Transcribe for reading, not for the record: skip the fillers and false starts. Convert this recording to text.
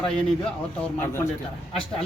ಏನಿದೆಯೋ ಅವತ್ತು ಅವ್ರು ಮಾಡ್ಕೊಂಡಿರ್ತಾರೆ ಅಷ್ಟೇ.